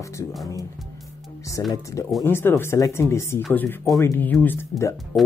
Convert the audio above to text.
To, I mean, select the O instead of selecting the C, because we've already used the O.